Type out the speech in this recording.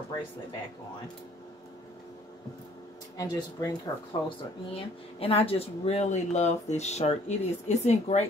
Bracelet back on and just bring her closer in. And I just really love this shirt. It's in great